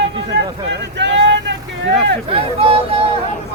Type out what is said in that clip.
Janaki.